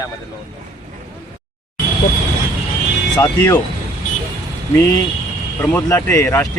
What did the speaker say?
साथियो, मी प्रमोद लाटे, राष्ट्रीय.